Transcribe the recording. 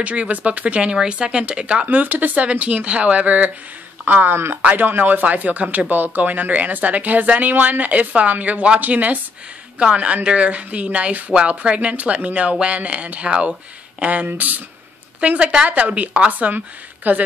Surgery was booked for January 2nd. It got moved to the 17th, however. I don't know if I feel comfortable going under anesthetic. Has anyone, if you're watching this, gone under the knife while pregnant? Let me know when and how and things like that. That would be awesome because